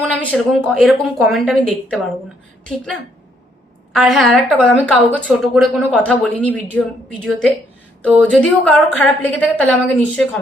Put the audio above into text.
আমি সেরকম এরকম কমেন্ট আমি দেখতে পারবো না, ঠিক না? আর হ্যাঁ, আর একটা কথা, আমি কাউকে ছোট করে কোনো কথা বলিনি ভিডিওতে, তো যদিও কারোর খারাপ লেগে থাকে তাহলে আমাকে নিশ্চয়ই ক্ষমা।